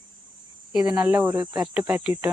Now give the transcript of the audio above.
இது நல்ல ஒரு பரட்டு பரட்டிட்டோம்.